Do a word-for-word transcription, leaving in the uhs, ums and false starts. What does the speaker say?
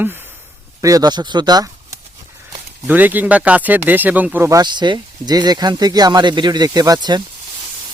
প্রিয় দর্শক শ্রোতা, দূরে কিংবা কাছে, দেশ এবং প্রবাসে যে যেখান থেকে আমার এই ভিডিওটি দেখতে পাচ্ছেন।